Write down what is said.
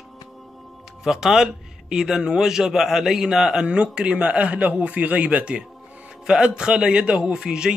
فقال: إذا وجب علينا أن نكرم أهله في غيبته. فأدخل يده في.